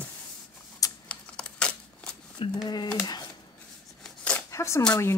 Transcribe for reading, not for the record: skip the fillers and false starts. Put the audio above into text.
They have some really